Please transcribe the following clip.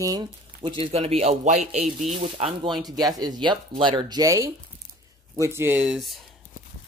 Which is going to be a white AB, which I'm going to guess is, yep, letter J, which is